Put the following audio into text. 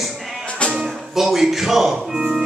But we come.